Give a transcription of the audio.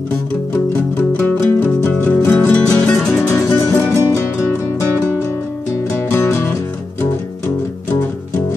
(no speech)